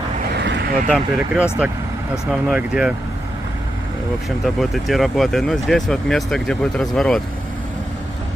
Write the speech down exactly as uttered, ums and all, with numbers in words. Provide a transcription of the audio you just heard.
Вот там перекресток основной, где, в общем-то, будут идти работы. Но здесь вот место, где будет разворот.